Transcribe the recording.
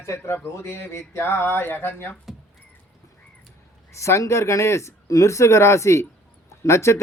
நட்சத்திர பூதேவித்யாய கன்யம். சங்கர் கணேஷ் மிருச்சிக ராசி நட்சத்திர.